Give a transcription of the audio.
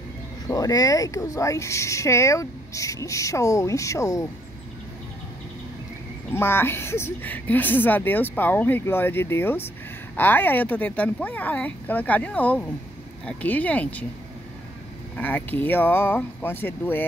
Chorei que os olhos encheu, inchou, inchou. Mas, graças a Deus, pra honra e glória de Deus. Ai, aí eu tô tentando apanhar, né? Colocar de novo. Aqui, gente. Aqui, ó. Quando você doer.